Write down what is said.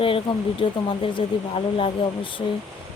এরকম ভিডিও তোমাদের যদি ভালো লাগে অবশ্যই।